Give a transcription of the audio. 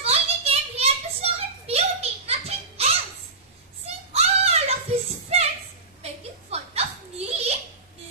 Only came here to show her beauty, nothing else. Seeing all of his friends making fun of me.